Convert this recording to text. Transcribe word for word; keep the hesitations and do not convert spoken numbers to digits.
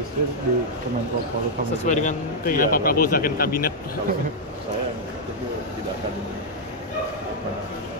Di Kemenko Polhukam. Sesuai dengan keinginan Pak Prabowo, Zaken Kabinet. Kalau saya itu tidak akan apa.